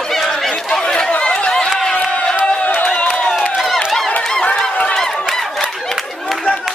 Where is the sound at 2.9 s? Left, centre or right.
Left.